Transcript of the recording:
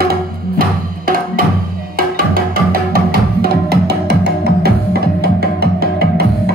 (no speech)